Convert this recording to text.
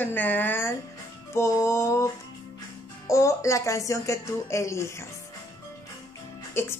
Pop o la canción que tú elijas.